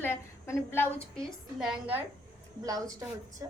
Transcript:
মানে blouse piece, লেহেঙ্গার ব্লাউজটা হচ্ছে।